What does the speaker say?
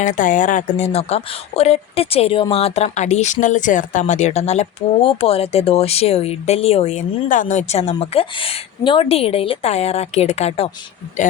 തയ്യാറാക്കുന്നതെന്ന് നോക്കാം. ഒരൊറ്റ ചേരുവ മാത്രം അഡീഷണൽ ചേർത്താൽ മതി കേട്ടോ. നല്ല പൂ പോലത്തെ ദോശയോ ഇഡലിയോ എന്താണെന്ന് വെച്ചാൽ നമുക്ക് ഞൊടിയിടയിൽ തയ്യാറാക്കിയെടുക്കാം കേട്ടോ.